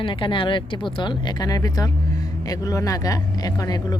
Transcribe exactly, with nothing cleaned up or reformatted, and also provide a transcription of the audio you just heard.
এখানে আরও একটি বোতল, এখানের ভিতর এগুলো নাগা, এখন এগুলো।